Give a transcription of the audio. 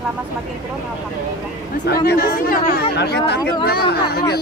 Lama semakin turun, alhamdulillah. Target berapa? Target.